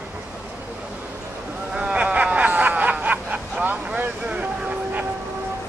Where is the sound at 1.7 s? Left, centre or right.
Centre.